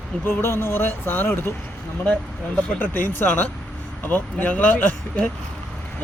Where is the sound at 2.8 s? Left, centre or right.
Left.